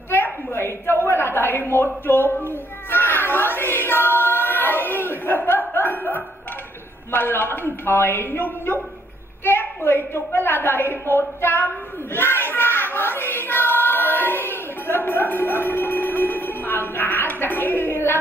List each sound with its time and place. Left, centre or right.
0.5 s a sound: left
2.0 s a man's voice: left
2.4 s child singing: left
5.7 s music: left
7.1 s a man's voice: left
9.4 s a sound: left
9.8 s a woman's voice: left